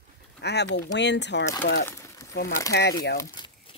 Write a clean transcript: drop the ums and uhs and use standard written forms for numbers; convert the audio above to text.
I have a wind tarp up for my patio.